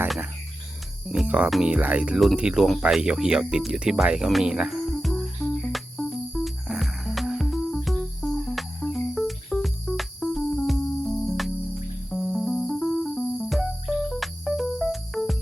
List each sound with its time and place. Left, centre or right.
1.0 s speech: centre
1.6 s speech: right
4.4 s music: centre